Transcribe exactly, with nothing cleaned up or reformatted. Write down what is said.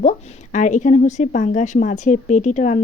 আর এখানে হচ্ছে পাঙ্গাস মাছের পেটিটা রান্না।